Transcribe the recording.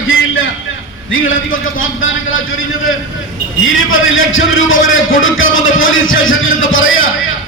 ഇല്ല. നിങ്ങൾ എന്തൊക്കെ വാഗ്ദാനങ്ങളാ ചൊരിഞ്ഞത്? 20 ലക്ഷം രൂപ വരെ കൊടുക്കാമെന്ന് പോലീസ് സ്റ്റേഷനിൽ നിന്ന് പറയാ.